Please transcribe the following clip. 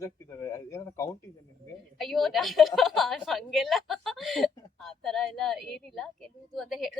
ಇದಾವೆ, ಏನಾದ್ರು ಕೌಂಟ್ ಇದೆ ನಿಮ್ಗೆ? ಅಯ್ಯೋ, ಹಂಗೆಲ್ಲ ಆ ತರ ಎಲ್ಲ ಏನಿಲ್ಲ. ಕೆಲವುದು ಅಂತ.